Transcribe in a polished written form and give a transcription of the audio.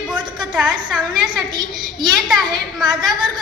बोधकथा सांगण्यासाठी येत आहे माझा वर्ग.